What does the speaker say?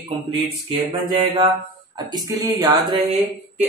Complete square बन जाएगा। अब इसके लिए याद रहे कि